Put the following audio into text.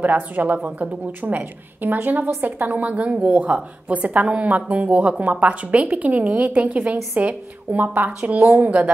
Braço de alavanca do glúteo médio. Imagina você que está numa gangorra. Você está numa gangorra com uma parte bem pequenininha e tem que vencer uma parte longa da